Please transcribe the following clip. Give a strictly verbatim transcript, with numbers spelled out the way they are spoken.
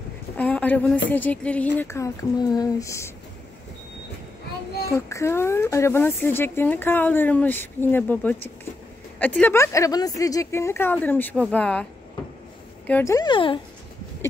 Aa, arabanın silecekleri yine kalkmış. Anne. Bakın arabanın sileceklerini kaldırmış yine babacık. Atilla bak, arabanın sileceklerini kaldırmış baba. Gördün mü?